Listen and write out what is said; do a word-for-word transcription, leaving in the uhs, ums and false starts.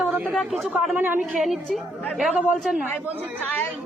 ওদের থেকে কিছু কাট মানে আমি খেয়ে নিচ্ছি, এরা তো বলছেন না।